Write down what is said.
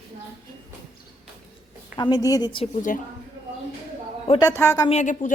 আমি দিয়ে দিচ্ছি পূজা, ওটা থাক, আমি আগে পূজা।